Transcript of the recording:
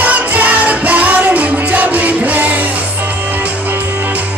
No doubt about it, we were doubly blessed.